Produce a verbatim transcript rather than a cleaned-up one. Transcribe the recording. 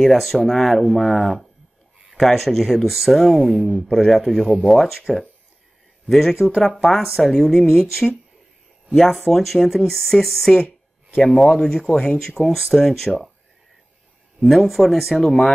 Acionar uma caixa de redução em um projeto de robótica, veja que ultrapassa ali o limite e a fonte entra em C C, que é modo de corrente constante, ó, não fornecendo mais.